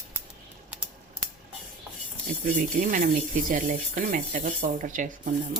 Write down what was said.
ఇప్పుడు వీటిని మనం మిక్సీ జార్లో వేసుకొని మెత్తగా పౌడర్ చేసుకుందాము.